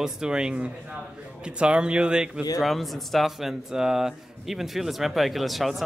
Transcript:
Doing guitar music with drums and stuff, and even Fearless Vampire Killers shout.